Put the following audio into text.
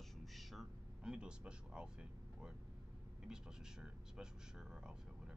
Shirt. Let me do a special outfit, or maybe special shirt or outfit, whatever.